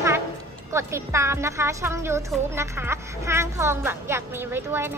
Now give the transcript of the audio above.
กดติดตามนะคะช่อง YouTube นะคะ ห้างทองหวังอยากมีไว้ด้วยนะ